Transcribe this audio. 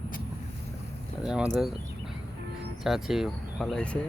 আমাদের চাচি ফালাইছে।